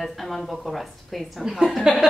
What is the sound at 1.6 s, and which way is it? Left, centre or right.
Speech, centre.